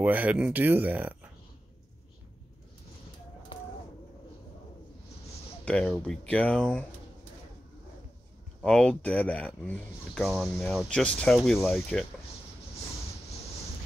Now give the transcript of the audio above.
Go ahead and do that. There we go. All dead and gone now, just how we like it.